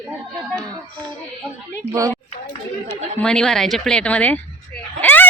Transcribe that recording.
बघ, मणी भरायचे प्लेटमध्ये. ए!